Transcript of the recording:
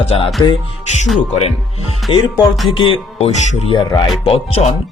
জানাতে শুরু করেন। এরপর থেকে ঐশ্বরিয়া রায় বচ্চন।